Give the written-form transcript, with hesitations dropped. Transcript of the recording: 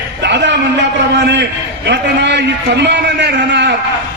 दादा म्हणल्याप्रमाणे घटना ही सन्मानाने राहणार.